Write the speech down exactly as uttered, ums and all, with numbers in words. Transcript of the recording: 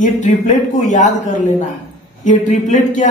ये ट्रिपलेट को याद कर लेना है। ये ट्रिपलेट क्या?